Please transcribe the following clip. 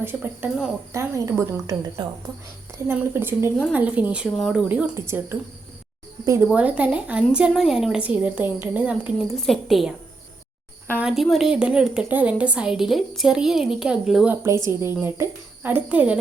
പക്ഷെ പെട്ടെന്ന് ഒട്ടാൻ ഭയങ്കര ബുദ്ധിമുട്ടുണ്ട് കേട്ടോ. അപ്പോൾ ഇത്രയും നമ്മൾ പിടിച്ചുകൊണ്ടിരുന്നാൽ നല്ല ഫിനിഷിങ്ങോടുകൂടി ഒട്ടിച്ച് കിട്ടും. അപ്പോൾ ഇതുപോലെ തന്നെ 5 എണ്ണം ഞാനിവിടെ ചെയ്തെടുത്ത് കഴിഞ്ഞിട്ടുണ്ട്. നമുക്കിനി ഇത് സെറ്റ് ചെയ്യാം. ആദ്യം ഒരു ഇതളെടുത്തിട്ട് അതിന്റെ സൈഡിൽ ചെറിയ രീതിക്ക് ആ ഗ്ലൂ അപ്ലൈ ചെയ്ത് കഴിഞ്ഞിട്ട് അടുത്ത ഇതൾ.